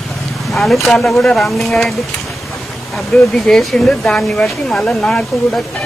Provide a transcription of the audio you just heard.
4 సార్లు కూడా రామలింగారెడ్డి అభివృద్ధి చేసిండు. దాన్ని బట్టి మళ్ళీ నాకు కూడా.